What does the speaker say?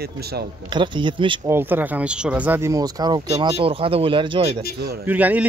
76. 40 76 raqamiga chiqishaveradi. Задний мост, коробка, motor, ходовой lari joyida. Zo'r. Yurgani.